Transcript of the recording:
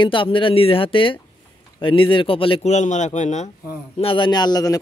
কিন্তু আপনারা নিজে হাতে নিজের কপালে কুড়াল মারা কয় না, না জানি আল্লাহ জানে।